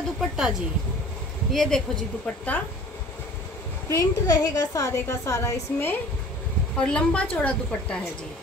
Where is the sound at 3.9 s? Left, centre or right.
Left.